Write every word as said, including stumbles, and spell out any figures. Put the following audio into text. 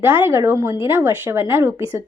ನಿರ್ಧಾರಗಳು ಮುಂದಿನ ವರ್ಷವನ್ನು ರೂಪಿಸುತ್ತವೆ.